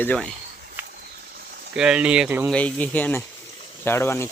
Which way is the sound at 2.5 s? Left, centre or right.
Centre.